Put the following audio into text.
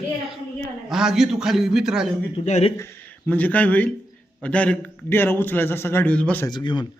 हा घेतो खाली, मित्र आल्यावर घेतो डायरेक्ट. म्हणजे काय होईल, डायरेक्ट डेरा उचलायचा, असा गाडीवर बसायचं घेऊन.